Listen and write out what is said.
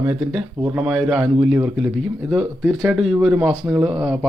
സമയത്തിന്റെ പൂർണ്ണമായൊരു ആനുകൂല്യം ഇവർക്ക് ലഭിക്കും. ഇത് തീർച്ചയായിട്ടും ഈ ഒരു മാസം നിങ്ങൾ